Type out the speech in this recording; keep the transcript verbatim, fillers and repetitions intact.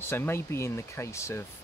So maybe in the case of